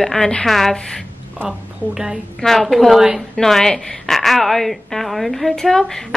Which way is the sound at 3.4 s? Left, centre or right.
Centre.